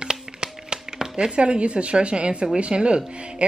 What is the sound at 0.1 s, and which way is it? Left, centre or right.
Speech, right.